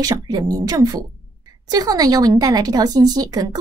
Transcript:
省人民政府。最后呢，要为您带来这条信息，跟。